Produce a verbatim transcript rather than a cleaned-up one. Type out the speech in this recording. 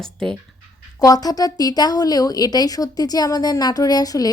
আসতে। কথাটা তিতা হলেও এটাই সত্যি যে আমাদের নাটোরে আসলে।